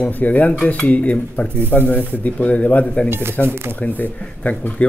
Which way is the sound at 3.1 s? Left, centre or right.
Right.